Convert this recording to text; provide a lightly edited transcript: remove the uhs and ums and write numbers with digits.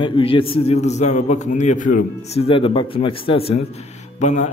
Ücretsiz yıldızname bakımını yapıyorum. Sizler de baktırmak isterseniz bana